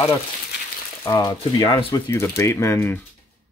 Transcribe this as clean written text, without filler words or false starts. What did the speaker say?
Product, to be honest with you, the Bateman